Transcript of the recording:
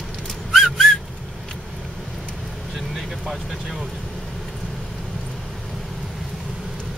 चेन्नई के 5 का 6 हो गया।